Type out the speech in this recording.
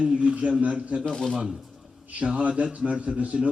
Yüce mertebe olan şehadet mertebesine.